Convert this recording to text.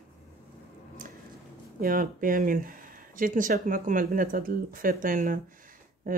يا ربي امين. جيت نشارك معكم البنات هاد القفيطين.